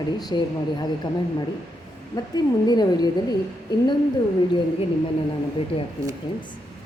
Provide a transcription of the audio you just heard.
Share ಮಾಡಿ, ಹಾಗೆ comment ಮಾಡಿ. ಮತ್ತೆ ಮುಂದಿನ ವಿಡಿಯೋದಲ್ಲಿ ಇನ್ನೊಂದು ವಿಡಿಯೋಂದಿಗೆ ನಿಮ್ಮನ್ನು ನಾನು ಭೇಟಿ ಆಗ್ತೀನಿ ಫ್ರೆಂಡ್ಸ್.